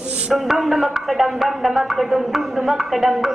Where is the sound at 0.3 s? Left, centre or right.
Centre.